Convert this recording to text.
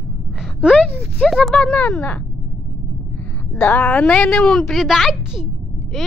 Знаете, все за банана. Да, наверное, он предатель.